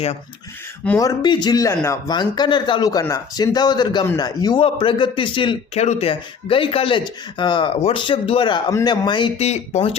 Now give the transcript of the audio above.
મોરબી જિલ્લાના વાંકાનેર તાલુકાના સિંધાવદર ગામના યુવા પ્રગતિશીલ ખેડૂતે ગઈકાલે જ વોટ્સએપ દ્વારા અમને માહિતી પહોંચાડી.